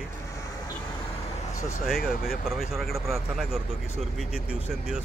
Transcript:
असंच आहे का, म्हणजे परमेश्वराकडे प्रार्थना करतो की सुरभीची दिवसेंदिवस.